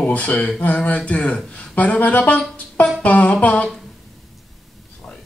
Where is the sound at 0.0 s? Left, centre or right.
Centre.